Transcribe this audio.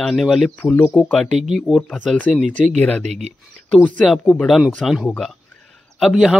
आने वाले फूलों को काटेगी और फसल से नीचे गिरा देगी, तो उससे आपको बड़ा नुकसान होगा। अब यहाँ